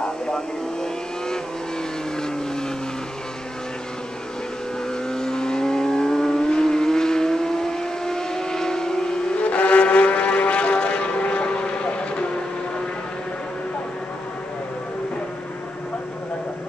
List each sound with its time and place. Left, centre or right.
5.1 s vehicle: centre
9.4 s vehicle: left